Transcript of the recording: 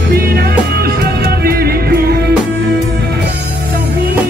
Binasakan diriku.